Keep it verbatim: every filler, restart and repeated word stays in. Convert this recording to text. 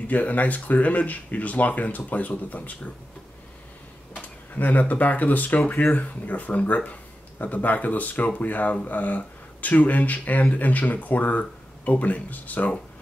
You get a nice clear image. You just lock it into place with the thumb screw. And then at the back of the scope here, let me get a firm grip. At the back of the scope, we have uh, two inch and inch and a quarter openings. So.